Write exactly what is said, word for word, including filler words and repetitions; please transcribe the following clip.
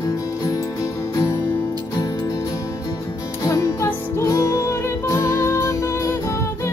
Buen pastor y pan verdadero.